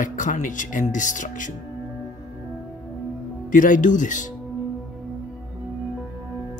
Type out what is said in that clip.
Carnage and destruction. Did I do this?